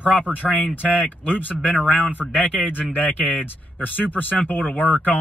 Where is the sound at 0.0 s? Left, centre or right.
Left.